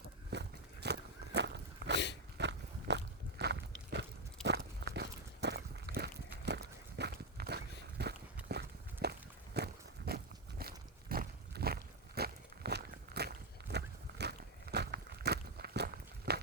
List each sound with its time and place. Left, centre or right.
0.3 s walk: right
2.4 s a sound: right
4.4 s walk: right
8.4 s horse: right
9.6 s walk: right
10.1 s a sound: right